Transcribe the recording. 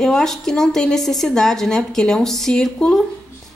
Eu acho que não tem necessidade, né? Porque ele é um círculo.